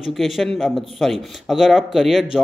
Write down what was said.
Education sorry अगर आप career job.